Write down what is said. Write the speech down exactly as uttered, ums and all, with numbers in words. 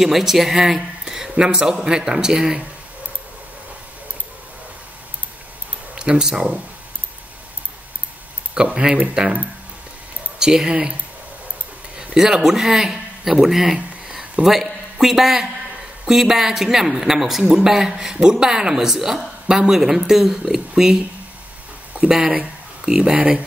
Mấy? Chia hai. năm mươi sáu cộng hai mươi tám chia hai. năm mươi sáu cộng hai mươi tám chia hai thì ra là bốn mươi hai, ra bốn mươi hai. Vậy Q ba, Q ba chính nằm nằm học sinh bốn mươi ba, bốn mươi ba nằm ở giữa ba mươi và năm mươi tư, vậy Q Q ba đây, Q ba đây.